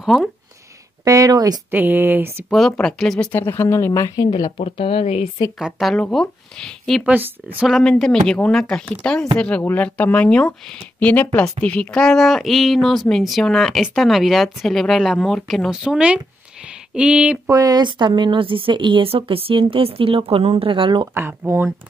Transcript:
Home. Pero si puedo, por aquí les voy a estar dejando la imagen de la portada de ese catálogo. Y pues solamente me llegó una cajita, es de regular tamaño, viene plastificada y nos menciona: esta Navidad celebra el amor que nos une. Y pues también nos dice: y eso que sientes, dilo con un regalo Avon.